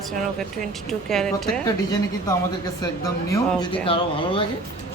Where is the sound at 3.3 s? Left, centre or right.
Centre.